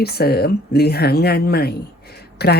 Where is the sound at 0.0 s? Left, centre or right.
Left.